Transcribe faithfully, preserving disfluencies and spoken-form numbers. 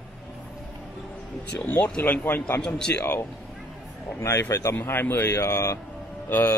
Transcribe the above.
Triệu mốt thì loanh quanh tám trăm triệu. Con này phải tầm hai mươi uh, uh,